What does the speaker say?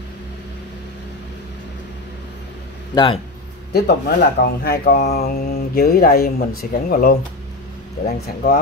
Rồi tiếp tục nữa là còn hai con dưới đây mình sẽ gắn vào luôn. Để đang sẵn có.